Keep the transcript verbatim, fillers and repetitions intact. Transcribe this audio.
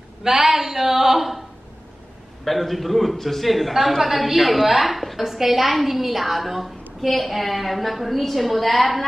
Bello! Bello di brutto, sì. Stampa da Dio, eh? Lo skyline di Milano, che è una cornice moderna.